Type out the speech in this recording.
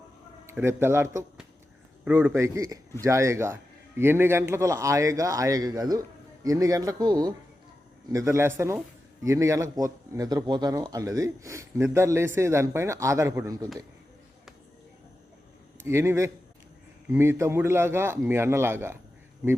రేపు తెల్లారుతూ రోడ్డు పైకి జాయేగా. ఎన్ని గంటలకు ఆయేగా ఆయేగా కాదు, ఎన్ని గంటలకు నిద్రలేస్తాను, ఎన్ని గంటలకు నిద్రపోతాను అన్నది నిద్ర లేసే దానిపైన ఆధారపడి ఉంటుంది. ఎనీవే, మీ తమ్ముడిలాగా, మీ అన్నలాగా, మీ